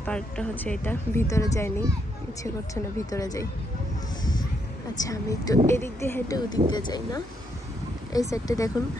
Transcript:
পার্কটা হচ্ছে এটা, ভিতরে যাইনি, ইচ্ছে করছে না ভিতরে যাই। আচ্ছা আমি একটু এদিক দিয়ে হেঁটে ওদিক দিয়ে যাই না। এই সাইডটা দেখুন।